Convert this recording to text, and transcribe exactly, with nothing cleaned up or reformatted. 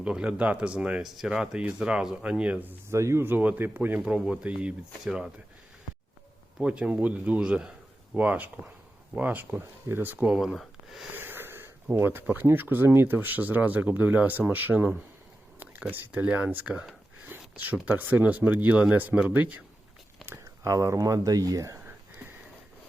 Доглядати за нею, стирати її зразу, а не заюзувати і потім пробувати її відстирати. Потім буде дуже важко. Важко і ризиковано. От, пахнючку замітив ще зразу, як обдивлявся машину. Якась італіянська. Щоб так сильно смерділа, не смердить, але аромат дає.